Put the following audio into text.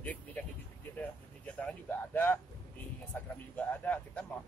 Jejak digitalnya juga ada, di Instagram juga ada. Kita mau.